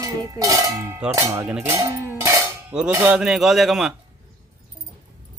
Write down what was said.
అయిపోయింది. తోడుతున్నావా గిన్నెకి? ఊరు సుహాసిని, గోల్ చేయకమ్మా.